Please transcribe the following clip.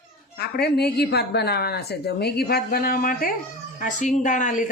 આપણે મેગી ભાત બનાવવાના છે. તો મેગી ભાત બનાવવા માટે આ શિંગદાણા લીધા.